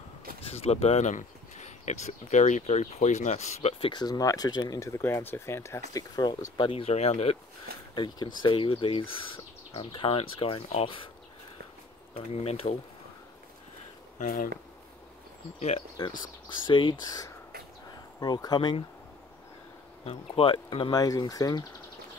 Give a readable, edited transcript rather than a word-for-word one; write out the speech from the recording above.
This is laburnum. It's very, very poisonous, but fixes nitrogen into the ground, so fantastic for all its buddies around it. As you can see with these currants going off, going mental. Yeah, its seeds are all coming. Quite an amazing thing.